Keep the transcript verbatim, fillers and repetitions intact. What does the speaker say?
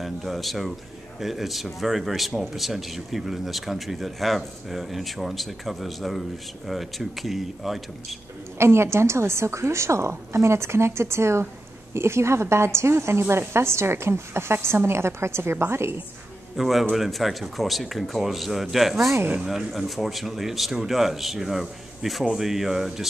And uh, so it's a very, very small percentage of people in this country that have uh, insurance that covers those uh, two key items. And yet dental is so crucial. I mean, it's connected to, if you have a bad tooth and you let it fester, it can affect so many other parts of your body. Well, well, in fact, of course, it can cause uh, death. Right. And uh, unfortunately, it still does. You know, before the uh,